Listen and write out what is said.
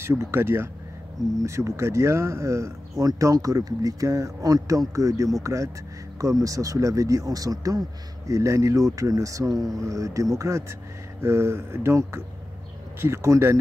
Boukadia. Monsieur Boukadia, en tant que républicain, en tant que démocrate, comme Sassou l'avait dit en son temps, et l'un et l'autre ne sont démocrates, donc qu'il condamnait.